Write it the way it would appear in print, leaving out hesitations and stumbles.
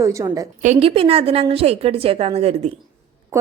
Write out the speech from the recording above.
ചോദിച്ചോണ്ട്. എങ്കിൽ പിന്നെ അതിനങ്ങ് ഷെയ്ക്ക് അടിച്ചേക്കാന്ന് കരുതി.